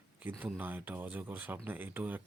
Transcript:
কিন্তু না, এটা অজগর সাপ না, এটাও।